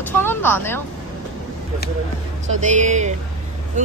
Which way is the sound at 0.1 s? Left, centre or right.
Centre.